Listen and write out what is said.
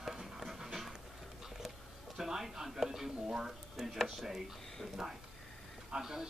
Tonight, I'm going to do more than just say good night. I'm going to